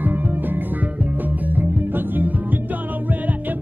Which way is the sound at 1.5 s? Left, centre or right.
Right.